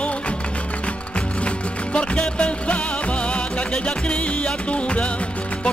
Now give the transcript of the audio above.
Porque pensaba que aquella criatura.